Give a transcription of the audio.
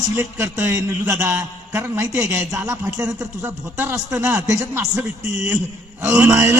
Select करतोय निलू दादा, कारण माहिती आहे काय, जाला फाटल्यानंतर तुझा धोतर असतं ना, त्याच्यात मासं भेटतील. अहो मायला.